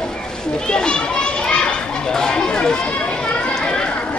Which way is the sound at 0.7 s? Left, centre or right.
Left.